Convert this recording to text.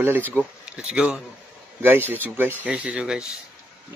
Wala, let's go. Let's go. Guys, let's go guys. Guys, let's go guys.